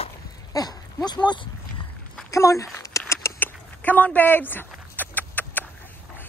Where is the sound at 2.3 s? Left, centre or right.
Left.